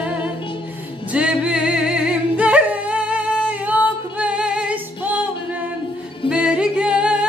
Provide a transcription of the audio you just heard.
Cebimde yok beş parem, beri gel.